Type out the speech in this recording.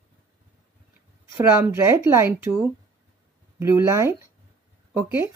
From red line to blue line, okay.